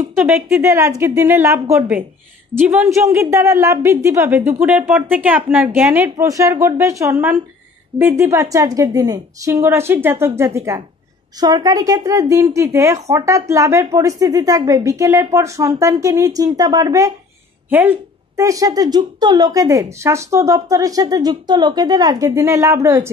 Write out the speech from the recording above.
যুক্ত ব্যক্তিদের আজকের দিনে লাভ ঘটবে। জীবনসঙ্গীর দ্বারা লাভ বৃদ্ধি পাবে। দুপুরের পর থেকে আপনার জ্ঞানের প্রসার ঘটবে, সম্মান বৃদ্ধি পাচ্ছে আজকের দিনে সিংহরাশির জাতক জাতিকার। সরকারি ক্ষেত্রের দিনটিতে হঠাৎ লাভের পরিস্থিতি থাকবে। বিকেলের পর সন্তানকে নিয়ে চিন্তা বাড়বে। হেলথের সাথে যুক্ত লোকেদের, স্বাস্থ্য দপ্তরের সাথে যুক্ত লোকেদের আজকের দিনে লাভ রয়েছে।